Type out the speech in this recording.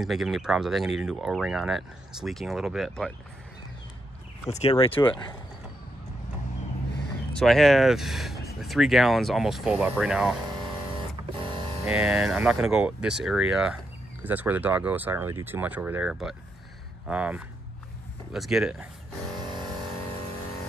It's been giving me problems. I think I need a new O-ring on it. It's leaking a little bit, but let's get right to it. So I have 3 gallons almost full up right now, and I'm not gonna go this area because that's where the dog goes, so I don't really do too much over there, but let's get it.